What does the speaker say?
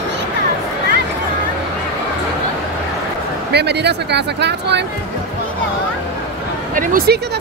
Hvem er det, der skal gøre sig klar, tror jeg? Er det musikken, der